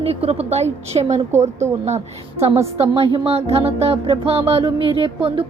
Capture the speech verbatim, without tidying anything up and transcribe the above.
నీ కృప దయచేయమని కోరుతూ ఉన్నాను. సమస్త మహిమ, ఘనత, ప్రభావాలు మీరే పొందు.